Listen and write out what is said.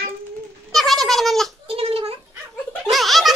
खुवाइदियो पहिले मम्मीलाई। तिमीले मम्मीलाई खुवाउ। ल।